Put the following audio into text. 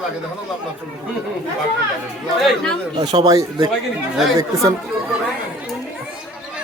সবাই দেখতেছেন।